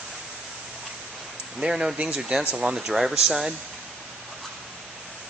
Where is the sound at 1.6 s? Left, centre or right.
Centre.